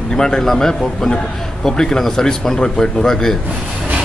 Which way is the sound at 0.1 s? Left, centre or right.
Centre.